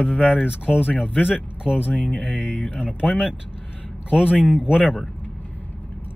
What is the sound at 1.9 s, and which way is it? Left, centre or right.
Speech, left.